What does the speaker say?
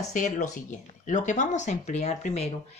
Hacer lo siguiente. Lo que vamos a emplear primero